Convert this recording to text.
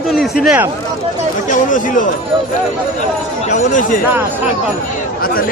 তো নিছিলাম। কেমন হয়েছিল? কেমন হয়েছে? না, শাক ভালো। আচ্ছা।